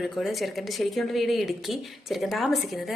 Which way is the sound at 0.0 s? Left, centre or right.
Centre.